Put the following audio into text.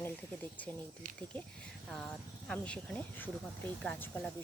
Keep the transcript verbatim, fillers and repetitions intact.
থেকে দেখছেন, ইউটিউব থেকে, আমি সেখানে শুধুমাত্র এই গাছপালা।